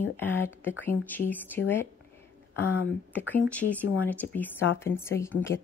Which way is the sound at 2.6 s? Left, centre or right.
Centre.